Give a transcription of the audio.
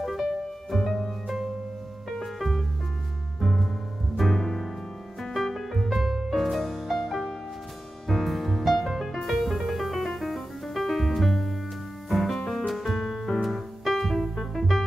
(no speech)